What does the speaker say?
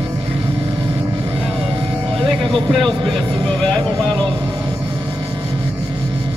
Evo, nekako preozbiljne su mi ove, ajmo malo.